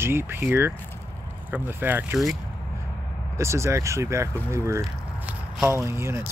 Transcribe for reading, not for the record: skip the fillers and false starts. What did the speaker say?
Jeep here from the factory. This is actually back when we were hauling units.